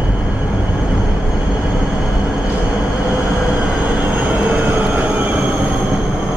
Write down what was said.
(no speech)